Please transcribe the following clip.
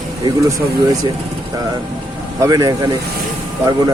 এগুলো সব রয়েছে। তা হবে না, এখানে পারবো না।